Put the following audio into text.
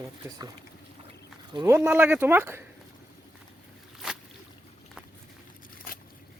লাগতেছে। রোদ না লাগে তোমাক?